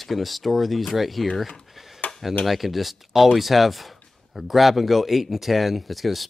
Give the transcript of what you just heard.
Just going to store these right here, and then I can just always have a grab and go 8 and 10 that's going to